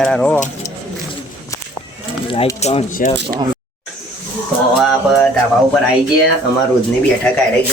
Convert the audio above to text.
Row. Like કોણ, share કોણ. તો આપ ધાબા ઉપર આવી ગયા. અમાર રોજની બેઠક આવી.